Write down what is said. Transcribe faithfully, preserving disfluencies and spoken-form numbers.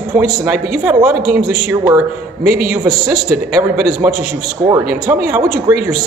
Points tonight, but you've had a lot of games this year where maybe you've assisted every bit as much as you've scored. You know, tell me, how would you grade your